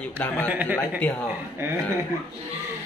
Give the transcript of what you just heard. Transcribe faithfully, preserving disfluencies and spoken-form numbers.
Đa mà lấy tiền họ.